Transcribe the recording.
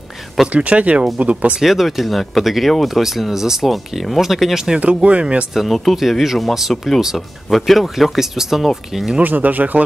Подключать я его буду последовательно к подогреву дроссельной заслонки. Можно, конечно, и в другое место, но тут я вижу массу плюсов. Во-первых, легкость установки, не нужно даже охлаждать.